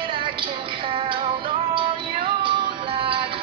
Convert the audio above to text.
I can count on you like.